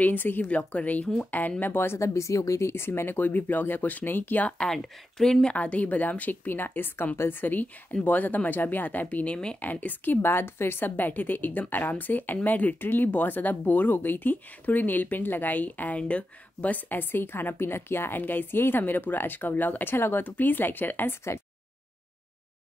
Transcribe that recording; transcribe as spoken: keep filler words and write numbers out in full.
Train से ही vlog कर रही हूँ एंड मैं बहुत ज़्यादा बिजी हो गई थी, इसलिए मैंने कोई भी व्लॉग या कुछ नहीं किया। एंड ट्रेन में आते ही बादाम शेक पीना is compulsory and बहुत ज़्यादा मज़ा भी आता है पीने में। एंड इसके बाद फिर सब बैठे थे एकदम आराम से एंड मैं लिटरली बहुत ज़्यादा बोर हो गई थी, थोड़ी नेल पेंट लगाई एंड बस ऐसे ही खाना पीना किया। एंड गाइस यही था मेरा पूरा आज का व्लॉग। अच्छा लगा तो please like share and subscribe.